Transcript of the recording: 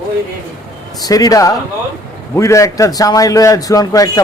সেরিডা বুইরা একটা জামাই লইয়া জুয়ান কয়েকটা।